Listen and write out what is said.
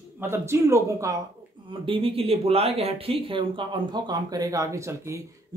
मतलब जिन लोगों का डीवी के लिए बुलाया गया है, ठीक है, उनका अनुभव काम करेगा आगे चल के।